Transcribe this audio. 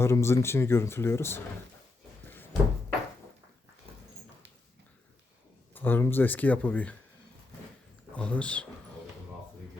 Ahırımızın içini görüntülüyoruz. Ahırımız eski yapı bir ahır.